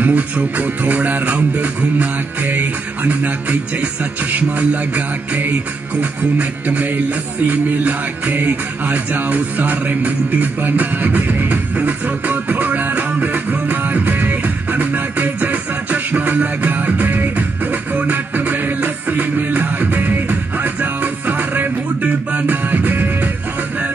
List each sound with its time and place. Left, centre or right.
0.0 s music: right